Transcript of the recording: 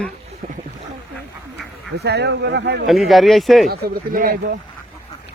কি গাড়ি আইছে?